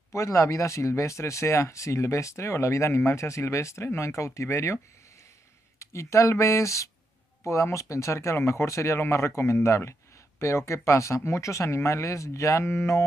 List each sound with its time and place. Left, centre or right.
0.1 s speech: left
5.8 s speech: left